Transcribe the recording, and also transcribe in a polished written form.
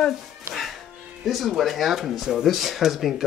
This is what happened. So this has been